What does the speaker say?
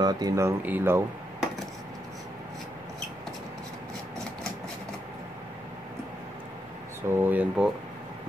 Natin ng ilaw. So yan po.